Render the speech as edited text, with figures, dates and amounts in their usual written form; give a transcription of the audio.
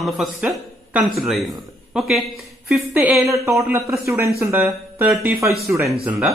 നമ്മൾ first consider ചെയ്യുന്നത്. Okay, fifth എയിൽ ടോട്ടൽ എത്ര സ്റ്റുഡൻസ് ഉണ്ട്? 35 സ്റ്റുഡൻസ് ഉണ്ട്.